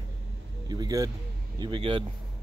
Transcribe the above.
You be good. You be good.